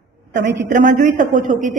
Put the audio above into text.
તમે ચિત્રમાં જોઈ શકો છો કે.